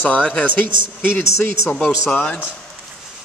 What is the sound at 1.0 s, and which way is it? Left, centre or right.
Speech, left.